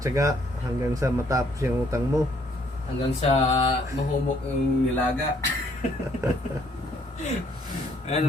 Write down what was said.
Tiyaga hanggang sa matapos yung utang mo. Hanggang sa mahumok yung nilaga. Ayan.